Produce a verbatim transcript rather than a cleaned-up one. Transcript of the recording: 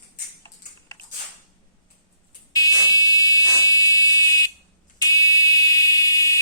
(no speech)